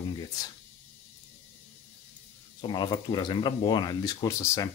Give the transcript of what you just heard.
Lunghezza. Insomma, la fattura sembra buona, il discorso è sempre